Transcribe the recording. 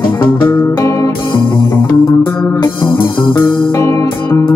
(no speech)